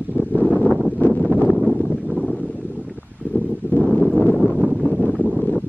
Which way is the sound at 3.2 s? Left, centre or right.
Centre.